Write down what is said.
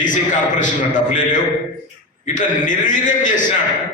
BC కార్పొరేషన్లో డబ్బులే లేవు. ఇట్లా నిర్వీర్యం చేసినాడు.